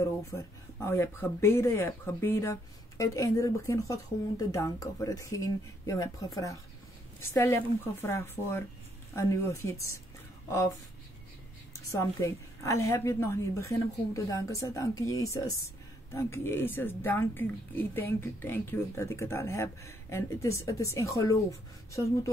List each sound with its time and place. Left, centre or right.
0.2 s speech: centre
11.9 s speech: centre